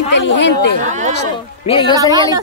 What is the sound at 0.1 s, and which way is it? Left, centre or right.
Speech, left.